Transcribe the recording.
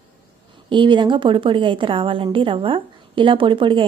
ఈ విధంగా పొడి పొడిగా అయితే రావాలండి రవ్వ. ఇలా పొడి పొడిగా.